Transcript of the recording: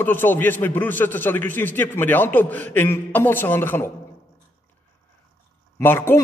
Ons sal wees, my broer, suster, sal ek jou sien, steek vir my die hand op en almal se hande gaan op. Maar kom.